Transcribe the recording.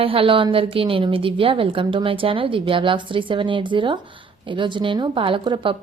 Hello అందరికీ, నేను మీ Divya. Welcome to my channel Divya vlogs 3780. ఈరోజు నేను పాలకూర పప్పు.